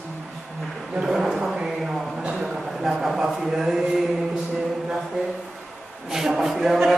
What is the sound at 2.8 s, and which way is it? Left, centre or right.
Speech, centre.